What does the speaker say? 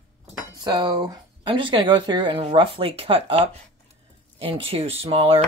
So I'm just going to go through and roughly cut up into smaller